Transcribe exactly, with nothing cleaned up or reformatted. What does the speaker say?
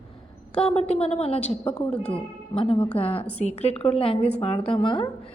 కాబట్టి మనం అలా చెప్పకూడదు. మనం ఒక secret code language వాడదామా?